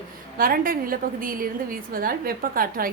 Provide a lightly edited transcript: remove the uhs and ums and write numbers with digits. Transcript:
வறண்ட நிலப்பகுதியிலிருந்து வீசுவதால் வெப்ப காற்றாகிறது.